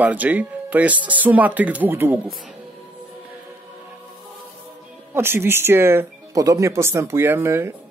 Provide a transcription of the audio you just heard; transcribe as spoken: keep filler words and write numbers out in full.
Bardziej, to jest suma tych dwóch długów. Oczywiście podobnie postępujemy.